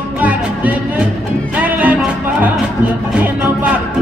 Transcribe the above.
Ain't nobody.